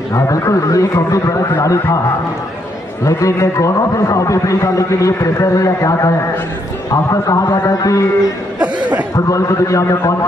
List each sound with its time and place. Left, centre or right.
0.1 s a man's voice: left
3.1 s a man's voice: left